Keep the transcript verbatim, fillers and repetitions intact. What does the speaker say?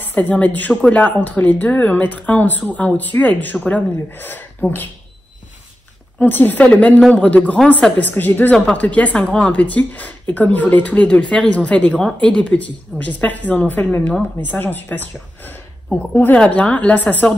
C'est-à-dire mettre du chocolat entre les deux, en mettre un en dessous, un au-dessus, avec du chocolat au milieu. Donc, ont-ils fait le même nombre de grands? Ça, parce que j'ai deux emporte-pièces, un grand, un petit. Et comme ils voulaient tous les deux le faire, ils ont fait des grands et des petits. Donc j'espère qu'ils en ont fait le même nombre, mais ça, j'en suis pas sûre. Donc on verra bien. Là, ça sort.